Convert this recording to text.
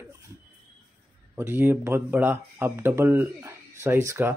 और ये बहुत बड़ा अब डबल साइज़ का।